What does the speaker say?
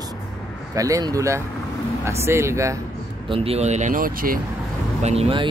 Caléndula, acelga, Don Diego de la Noche, Panimávida.